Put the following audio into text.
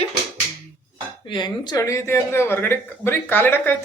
ಹೆಂಗ್ ಚಳಿ ಇದೆ ಅಂದ್ರೆ ಹೊರಗಡೆ ಬರೀ ಕಾಲಿಡಕ್ಕಾಯ್ತು.